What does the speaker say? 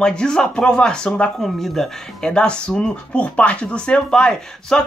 Uma desaprovação da comida é da Suno por parte do Senpai. Só